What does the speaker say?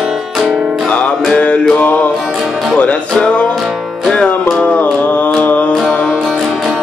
A melhor oração é amar.